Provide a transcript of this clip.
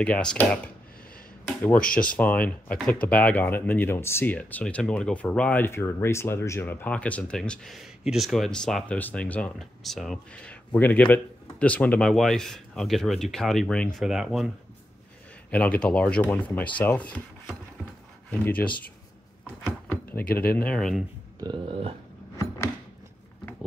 The gas cap. It works just fine. I click the bag on it and then you don't see it. So anytime you want to go for a ride, if you're in race leathers, you don't have pockets and things, you just go ahead and slap those things on. So we're going to give this one to my wife. I'll get her a Ducati ring for that one. And I'll get the larger one for myself. And you just kind of get it in there and